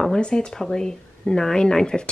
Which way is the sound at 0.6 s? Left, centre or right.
Centre.